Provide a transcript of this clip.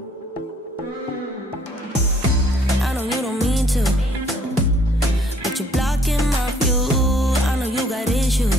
I know you don't mean to, but you're blocking my view. I know you got issues.